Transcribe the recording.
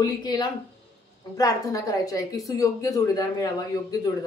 होलिकेला प्रार्थना करायची आहे की सुयोग्य जोडीदार मिळावा, योग्य जोडीदार.